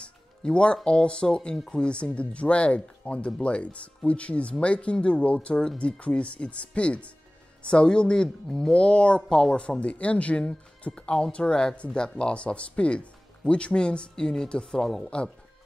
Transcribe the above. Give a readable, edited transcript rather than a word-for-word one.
You are also increasing the drag on the blades, which is making the rotor decrease its speed. So you'll need more power from the engine to counteract that loss of speed, which means you need to throttle up.